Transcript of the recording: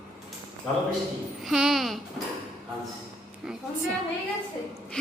ভালো মিষ্টি। হ্যাঁ। আচ্ছা। আচ্ছা। হয়ে গেছে।